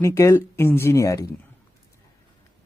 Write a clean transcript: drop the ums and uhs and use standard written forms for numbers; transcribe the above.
Technical engineering.